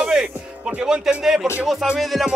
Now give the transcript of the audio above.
Porque vos entendés, porque vos sabés de la.